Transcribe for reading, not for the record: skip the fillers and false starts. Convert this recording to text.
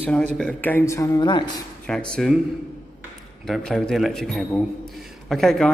Tonight is a bit of game time and relax. Jackson, don't play with the electric cable. Okay, guys.